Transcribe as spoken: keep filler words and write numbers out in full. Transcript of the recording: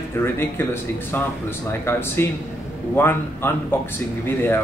Ridiculous examples, like I've seen one unboxing video.